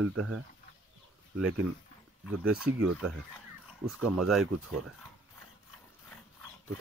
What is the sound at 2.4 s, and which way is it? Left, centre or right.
Speech, centre.